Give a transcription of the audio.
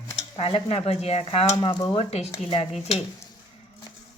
પાલકના ભજીયા ખાવામાં બહુ જ ટેસ્ટી લાગે છે.